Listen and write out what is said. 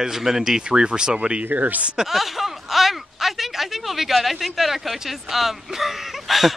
Have been in D3 for so many years. I think we'll be good. I think that our coaches.